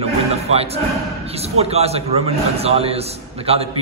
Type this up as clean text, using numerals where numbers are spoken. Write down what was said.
To win the fight. He's fought guys like Roman Gonzalez, the guy that beat